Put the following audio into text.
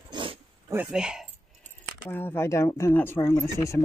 With me. Well, if I don't, then that's where I'm going to see some.